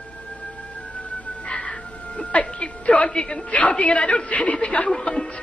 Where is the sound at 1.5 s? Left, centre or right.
Left.